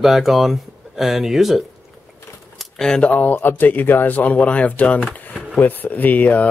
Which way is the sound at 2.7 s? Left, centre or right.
Centre.